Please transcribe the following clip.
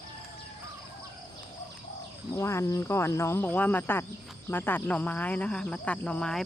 เมื่อวานก่อนน้องบอกว่ามาตัดหน่อไม้นะคะ มาตัดหน่อไม้